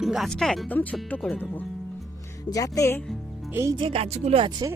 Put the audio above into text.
গাছটা একদম ছোট্ট করে দেবো, যাতে এই যে গাছগুলো আছে।